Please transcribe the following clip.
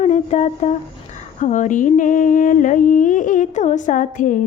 તાતા. હરીને લઈ તો સાથે.